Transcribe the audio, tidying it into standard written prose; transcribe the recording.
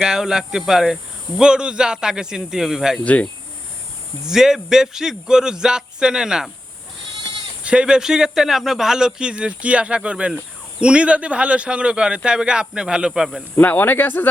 গায়েও লাগতে পারে। গরু জাত আগে চিনতে হবে ভাই। জি। যে ব্যবসায়িক গরু জাত চেনে না, সেই ব্যবসায়িকের থেকে আপনি ভালো কি কি আশা করবেন? উনি যদি ভালো সংগ্রহ করে তাহলে আপনি ভালো পাবেন। না, অনেকে আছে।